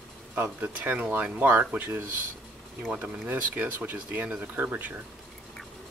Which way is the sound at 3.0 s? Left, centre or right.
Right.